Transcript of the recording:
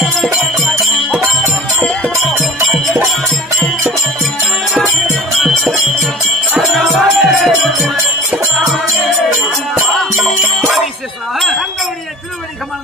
தங்களுடைய திருவடி.